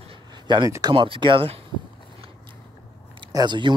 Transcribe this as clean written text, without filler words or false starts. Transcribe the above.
Y'all need to come up together as a unit.